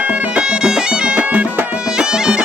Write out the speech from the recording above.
(no speech)